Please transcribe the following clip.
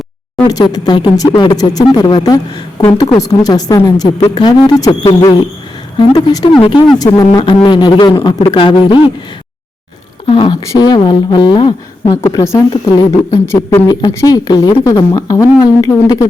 వాడి చేత తాకించి వాడు చచ్చిన తర్వాత గొంతు కోసుకొని చస్తానని చెప్పి కావేరి చెప్పింది. అంత కష్టం మీకేం వచ్చిందమ్మా అని నేను అడిగాను. అప్పుడు కావేరి, ఆ అక్షయ వాళ్ళ వల్ల మాకు ప్రశాంతత లేదు అని చెప్పింది. అక్షయ్ ఇక్కడ లేదు కదమ్మా, అవని వాళ్ళ ఇంట్లో ఉంది కదా.